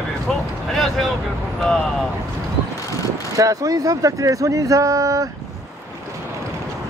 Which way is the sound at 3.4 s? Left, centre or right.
Right.